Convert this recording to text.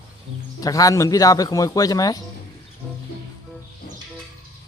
จะทานเหมือนพี่ดาวไปขโมยกล้วยใช่ไหม?